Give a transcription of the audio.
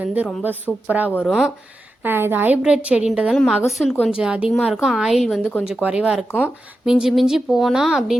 வந்து ரொம்ப சூப்பராக வரும். இது ஹைப்ரிட் செடின்றதால மகசூல் கொஞ்சம் அதிகமாக இருக்கும், ஆயில் வந்து கொஞ்சம் குறைவாக இருக்கும். மிஞ்சி மிஞ்சி போனால் அப்படின்னு.